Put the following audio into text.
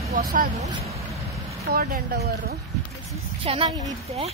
ಹೊಸದು ಫೋರ್ಡ್ ಎಂಡವರು ಚೆನ್ನಾಗಿದೆ.